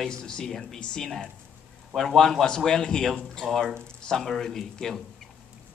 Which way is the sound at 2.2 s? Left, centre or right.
Centre.